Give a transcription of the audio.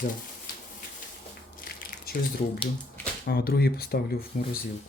Взяв. Щось зроблю. А другий поставлю в морозилку.